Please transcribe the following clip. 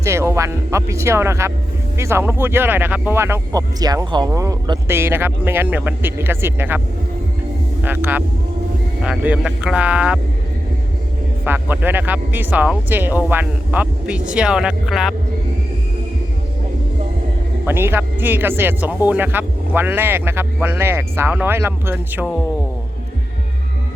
JO1 Official นะครับ พี่สองต้องพูดเยอะหน่อยนะครับ เพราะว่าต้องกลบเสียงของดนตรีนะครับ ไม่งั้นเดี๋ยวมันติดลิขสิทธิ์นะครับ นะครับ ลืมนะครับ ฝากกดด้วยนะครับ พี่2 JO1 Official นะครับ วันนี้ครับที่เกษตรสมบูรณ์นะครับ วันแรกนะครับ วันแรกสาวน้อยลำเพลินโชว์